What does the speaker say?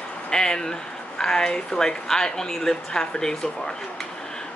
And I feel like I only lived half a day so far.